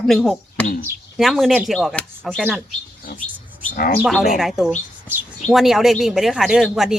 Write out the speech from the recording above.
16 ย้ำมือเน้นสิออกอะ เอาแค่นั้น ครับ เอา บ่เอาเลขหลายตัว งวดนี้เอาเลขวิ่งไปเด้อค่ะเด้อ งวดนี้